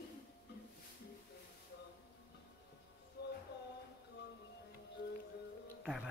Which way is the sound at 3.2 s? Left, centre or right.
Left.